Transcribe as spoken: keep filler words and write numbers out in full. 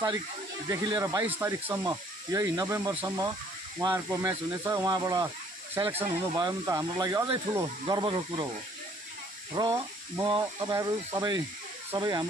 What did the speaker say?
तारिकदेखि लिएर बाइस तारिकसम्म, यही नोभेम्बरसम्म उहाँहरूको म्याच हुनेछ। उहाँबाट सेलेक्सन हुनुभयो भने त हाम्रो लागि अझै ठुलो गर्वको कुरो हो। र म तपाईँहरू सबै सबै हाम्रो।